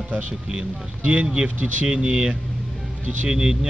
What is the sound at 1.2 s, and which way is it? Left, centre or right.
Speech, right.